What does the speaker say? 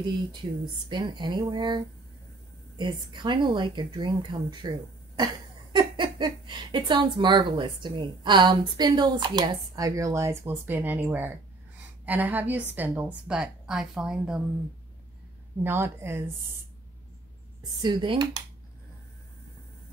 To spin anywhere is kind of like a dream come true. It sounds marvelous to me. Spindles, yes, I realize will spin anywhere. And I have used spindles, but I find them not as soothing.